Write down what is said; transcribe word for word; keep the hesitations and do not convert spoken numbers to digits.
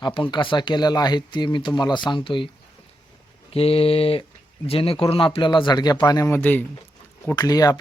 आपण कसा केलेला आहे ते मी तुम्हाला सांगतोय की जेणेकरून आपल्याला झडग्या पाण्यामध्ये कुठलीही आप.